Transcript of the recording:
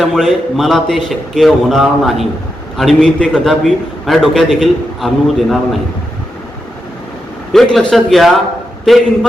त्यामुळे मला ते शक्य होणार नाही आणि मी ते कदापि माझ्या डोक्यात देखील आणू देणार नाही. एक लक्षात घ्या, ते.